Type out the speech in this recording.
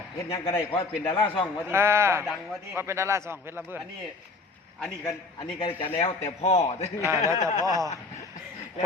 เฮ็ดหยังก็ได้ขอให้เป็นดาราซ่องว่าที่ขอให้ดังว่าที่ ก็เป็นดาราซองเพชรลำเพื่อน อันนี้ก็จะแล้วแต่พ่อ แล้วแต่พ่อ